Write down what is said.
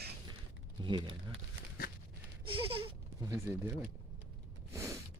Yeah. What is it doing?